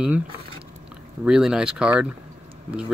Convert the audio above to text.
Really nice card. Was